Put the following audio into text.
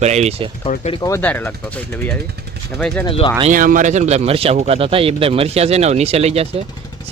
આવી છે. થોડો તડકો વધારે લાગતો હતો એટલે ભાઈ આવી. ને ભાઈ છે ને જો અહીંયા અમારે છે ને બધા મરચા હુકાતા હતા, એ બધા મરચા છે ને હવે નીચે લઈ જશે.